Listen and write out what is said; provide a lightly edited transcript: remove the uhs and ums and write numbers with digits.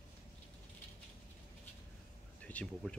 돼지 목을 좀.